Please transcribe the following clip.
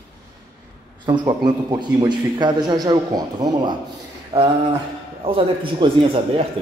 Estamos com a planta um pouquinho modificada, já já eu conto. Vamos lá. Aos adeptos de cozinhas abertas,